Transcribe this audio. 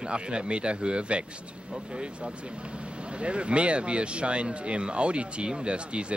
800 Meter Höhe wächst. Mehr, wie es scheint, im Audi-Team, das diese